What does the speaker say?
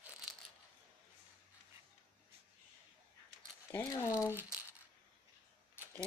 Teo.